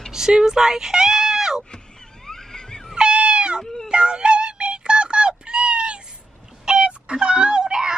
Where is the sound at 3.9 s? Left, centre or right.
Right.